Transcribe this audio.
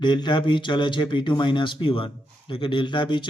Delta પી ચલે છે P2 minus P1, એટલે કે ડેલ્ટા પી.